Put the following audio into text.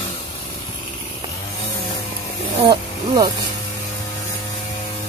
Look.